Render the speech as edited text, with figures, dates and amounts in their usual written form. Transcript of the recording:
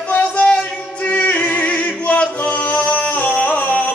Em ti guardava.